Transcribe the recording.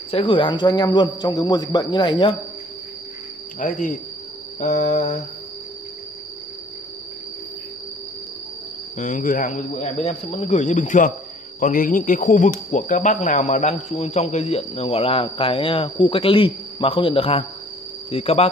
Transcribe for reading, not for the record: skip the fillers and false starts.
Sẽ gửi hàng cho anh em luôn trong cái mùa dịch bệnh như này nhá. Đấy thì gửi hàng này bên em sẽ vẫn gửi như bình thường. Còn những cái khu vực của các bác nào mà đang trong cái diện gọi là cái khu cách ly mà không nhận được hàng thì các bác.